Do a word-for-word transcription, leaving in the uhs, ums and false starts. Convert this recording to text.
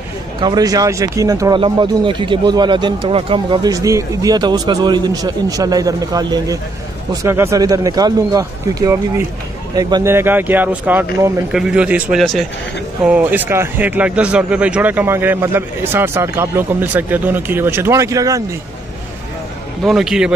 Coverage आज यकीनन थोड़ा लंबा दूंगा क्योंकि बुध वाला दिन थोड़ा कम कवरेज दी दिया था, उसका जोर इंशाल्लाह इधर निकाल लेंगे, उसका कसर इधर निकाल लूँगा क्योंकि अभी भी एक बंदे ने कहा कि यार उसका आठ नौ मिनट का वीडियो थी, इस वजह से। तो इसका एक लाख दस हज़ार रुपये भाई जोड़ा का मांग रहे हैं, मतलब साठ साठ का आप लोगों को मिल सकते हैं। दोनों कीड़े बच्चे, दोनों कीड़ा गांधी, दोनों कीड़े।